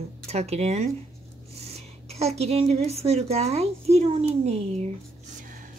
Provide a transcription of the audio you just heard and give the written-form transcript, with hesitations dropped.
Tuck it in. Tuck it into this little guy. Get on in there.